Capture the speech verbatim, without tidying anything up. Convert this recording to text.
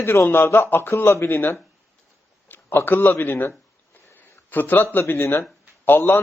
Nedir onlarda? Akılla bilinen, akılla bilinen, fıtratla bilinen, Allah'ın